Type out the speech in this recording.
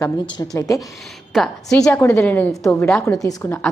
గమనించినట్లయితే ఇక శ్రీజ కొణిదెలతో విడాకులు తీసుకున్న.